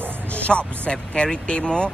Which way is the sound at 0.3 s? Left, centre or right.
Left.